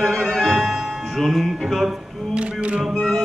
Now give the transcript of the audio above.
Yo nunca tuve un amor.